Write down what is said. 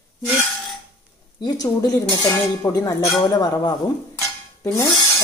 ഈ ചൂടിലിരുന്നിട്ട് തന്നെ ഈ പൊടി നല്ലപോലെ വറവാകും. പിന്നെ